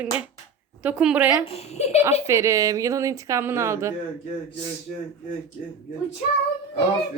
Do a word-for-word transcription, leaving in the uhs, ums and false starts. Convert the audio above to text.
Gel. Dokun buraya. Aferin. Yılın intikamını aldı. Gel gel gel gel gel gel gel. Uçan. Aferin.